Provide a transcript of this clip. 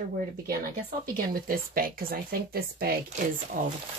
Where to begin? I guess I'll begin with this bag because I think this bag is all the